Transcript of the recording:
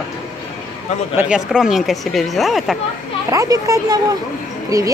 Вот я скромненько себе взяла вот так крабика одного, креветку.